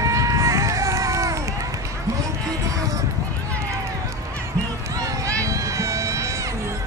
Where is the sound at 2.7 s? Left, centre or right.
Right.